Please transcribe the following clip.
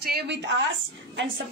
Stay with us and.